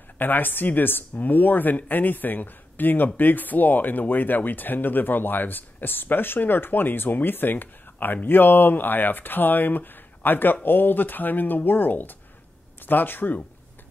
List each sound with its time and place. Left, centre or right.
0.2 s speech: left